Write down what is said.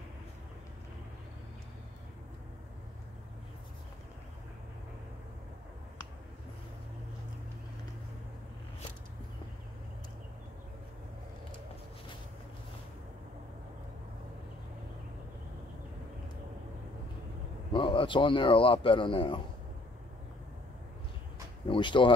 Well, that's on there a lot better now. And we still have